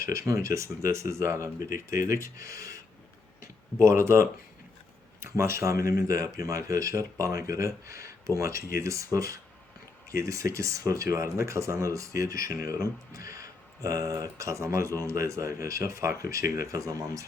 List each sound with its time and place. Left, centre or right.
0.0 s speech: right
3.8 s speech: right